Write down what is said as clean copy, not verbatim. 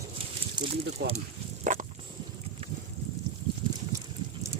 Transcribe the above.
এদিকে তো কম।